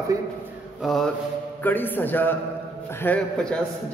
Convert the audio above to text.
काफ़ी कड़ी सज़ा है, 50।